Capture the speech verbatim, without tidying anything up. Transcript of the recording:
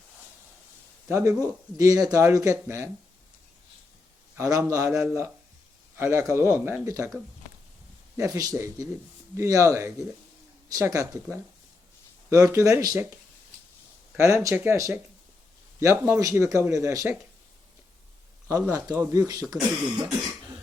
Tabi bu dine tahallük etmeyen, haramla halalla alakalı olmayan bir takım nefisle ilgili, dünyayla ilgili sakatlıklar. Örtü verirsek, kalem çekersek, yapmamış gibi kabul edersek, Allah da o büyük sıkıntı günde.